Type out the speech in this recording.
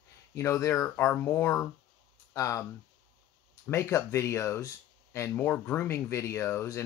You know, there are more makeup videos and more grooming videos.